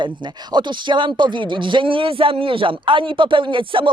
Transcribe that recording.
Otóż chciałam powiedzieć, że nie zamierzam ani popełniać samobójstwa.